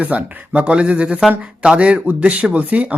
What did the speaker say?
চান বা কলেজে যেতে চান, তাদের উদ্দেশ্যে বলছি।